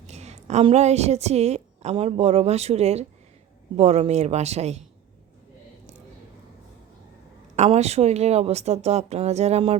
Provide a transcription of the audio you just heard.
আমরা এসেছি আমার বড় ভাসুরের বড় মেয়ের বাসায়। আমার শরীরের অবস্থা তো আপনারা যারা আমার